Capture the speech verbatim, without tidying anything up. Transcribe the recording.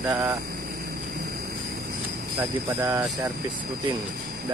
Ada lagi pada servis rutin.